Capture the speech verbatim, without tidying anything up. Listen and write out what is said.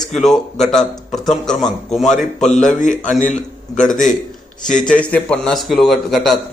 Kilo गटात प्रथम क्रमांक कुमारी पल्लवी अनिल गडदे, शेहेचाळीस ते पन्नास किलो गट गटात.